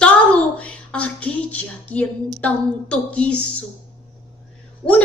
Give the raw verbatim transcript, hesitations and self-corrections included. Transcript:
Aquella quien tanto quiso. Una.